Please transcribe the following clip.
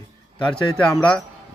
তার চাইতে আমরা।